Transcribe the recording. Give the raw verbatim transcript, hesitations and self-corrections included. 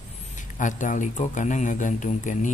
Ataliko kana ngagantungkeun.